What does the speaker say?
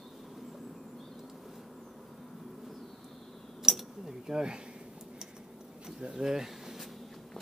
There we go. Keep that there.